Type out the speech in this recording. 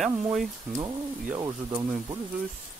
Мой, но я уже давно им пользуюсь.